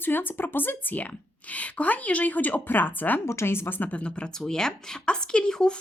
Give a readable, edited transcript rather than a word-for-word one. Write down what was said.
Propozycje. Kochani, jeżeli chodzi o pracę, bo część z Was na pewno pracuje, as kielichów.